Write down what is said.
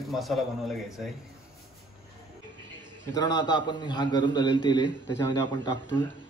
मसाला बनवायला घ्यायचा आहे. मित्रांनो, आता आपण हा गरम झालेला तेल आहे, त्याच्यामध्ये आपण टाकतो.